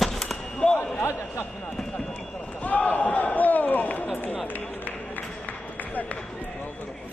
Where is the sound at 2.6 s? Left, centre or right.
Left.